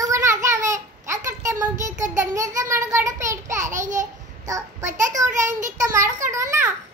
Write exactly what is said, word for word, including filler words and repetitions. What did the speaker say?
बनाते हमें क्या करते मंकी के डंडे से मर गए, पेट पे आ रहेंगे तो पत्ते तोड़ रहेंगे तो मार करो ना।